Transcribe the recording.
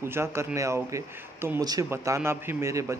पूजा करने आओगे तो मुझे बताना भी मेरे बच्चे।